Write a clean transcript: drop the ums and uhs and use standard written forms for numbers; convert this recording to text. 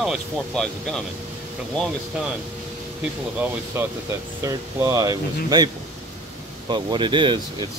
Oh, it's 4 plies of gum. And for the longest time, people have always thought that that third ply was maple. But what it is, it's